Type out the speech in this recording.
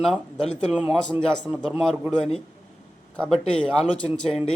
దళితులను మోసం చేస్తున్న దుర్మార్గుడు అని. కాబట్టి ఆలోచన చేయండి.